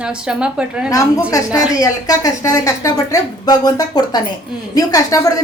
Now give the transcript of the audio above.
ನಾವು ಶ್ರಮ ಪಟ್ರೆ. ನಮಗೂ ಕಷ್ಟ ಇದೆ, ಎಲ್ಕ ಕಷ್ಟ ಇದೆ. ಕಷ್ಟಪಟ್ರೆ ಭಗವಂತ ಕೊಡ್ತಾನೆ. ನೀವು ಕಷ್ಟಪಡದೆ.